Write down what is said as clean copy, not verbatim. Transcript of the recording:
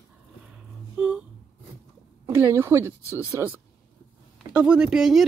Глянь, уходит отсюда сразу. А вон и пионер.